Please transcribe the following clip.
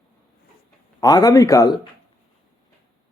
আগামীকাল।